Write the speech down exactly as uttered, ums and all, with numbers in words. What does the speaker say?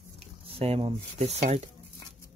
Same on this side.